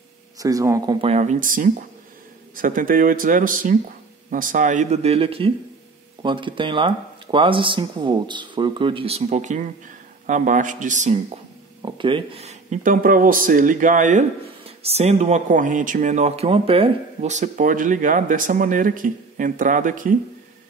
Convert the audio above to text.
Vocês vão acompanhar 25, 7805 na saída dele aqui, quanto que tem lá? Quase 5 volts, foi o que eu disse, um pouquinho abaixo de 5, ok? Então, para você ligar ele, sendo uma corrente menor que 1 ampere, você pode ligar dessa maneira aqui, entrada aqui.